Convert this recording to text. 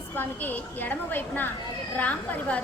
స్వామికి ఎడమ వైపున రామ్ పరివారు.